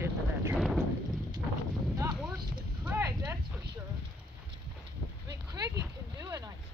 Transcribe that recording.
Into that truck. Not worse than Craig, that's for sure. I mean, Craigie can do a nice